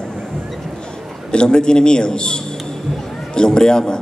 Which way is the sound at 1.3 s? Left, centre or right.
Left.